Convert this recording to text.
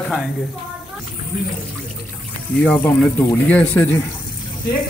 खाएंगे। ये अब हमने धो लिया इसे जी।